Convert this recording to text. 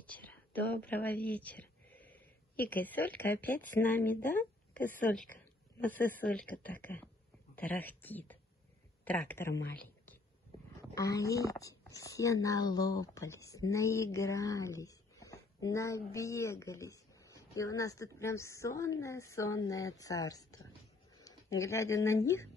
Доброго вечера. И Кисулька опять с нами, да? Кисулька, масысулька такая, тарахтит. Трактор маленький. А эти все налопались, наигрались, набегались. И у нас тут прям сонное-сонное царство. Глядя на них,